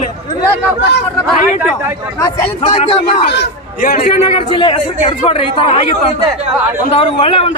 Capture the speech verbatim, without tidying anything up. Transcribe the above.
ದಯವಿಟ್ಟು ವಿಜಯನಗರ ಜಿಲ್ಲೆ ಹೆಸರು ಕೆಡಿಸ್ಬೇಡ್ರಿ. ಈ ತರ ಆಗಿತ್ತು ಅಂತ ಒಂದು ಅವ್ರಿಗೆ ಒಳ್ಳೆ ಒಂದು.